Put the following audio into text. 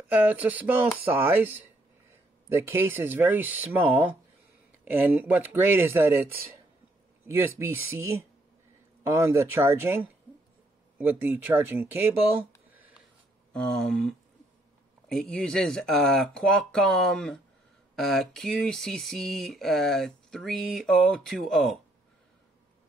It's a small size. The case is very small, and what's great is that it's USB-C on the charging with the charging cable. It uses a Qualcomm QCC 3020.